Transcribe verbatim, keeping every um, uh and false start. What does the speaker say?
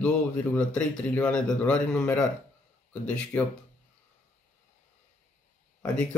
două virgulă trei trilioane de dolari în numerar, cât de șchiop. Adică